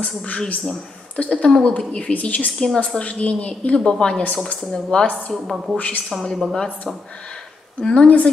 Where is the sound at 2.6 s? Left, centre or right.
Centre.